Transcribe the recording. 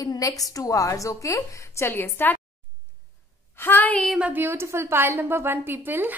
In next 2 hours, okay? चलिए start. Hi my beautiful pile number 1 people.